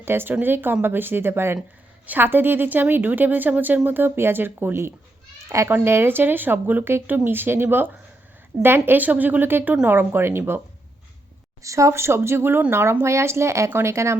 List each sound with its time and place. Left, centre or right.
0.0 s speech: right
2.0 s a woman's voice: right
9.0 s a woman's voice: right
11.6 s speech: right
12.7 s speech: right
13.7 s speech: right